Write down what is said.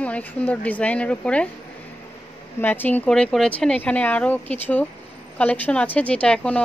অনেক সুন্দর ডিজাইনের উপরে ম্যাচিং করে করেছেন। এখানে আরও কিছু কালেকশন আছে যেটা এখনো।